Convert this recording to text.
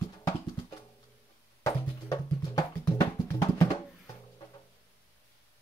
(no speech)